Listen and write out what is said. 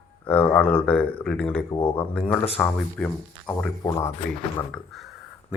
ആളുകളുടെ റീഡിങ്ങിലേക്ക് പോകാം. നിങ്ങളുടെ സാമീപ്യം അവർ ഇപ്പോൾ ആഗ്രഹിക്കുന്നുണ്ട്.